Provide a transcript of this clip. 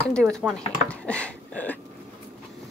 Can do with one hand.